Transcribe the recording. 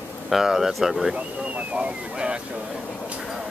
Oh, that's ugly.